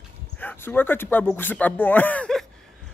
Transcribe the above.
Souvent, quand tu parles beaucoup, c'est pas bon. Hein?